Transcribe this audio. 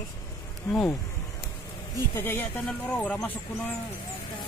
No. Ita ja ya tanal ora masuk kuno.